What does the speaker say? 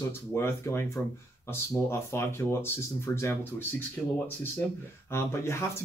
So it's worth going from a 5 kilowatt system, for example, to a 6 kilowatt system. Yeah. But you have to